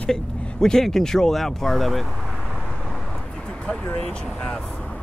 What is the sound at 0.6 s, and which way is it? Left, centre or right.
Speech, centre.